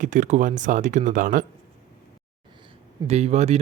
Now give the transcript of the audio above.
തീർക്കുവാൻ സാധിക്കുന്നതാണ്. ദൈവാധീനം.